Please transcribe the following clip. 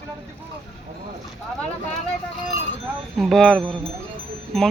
बरं बरं बरं. मग.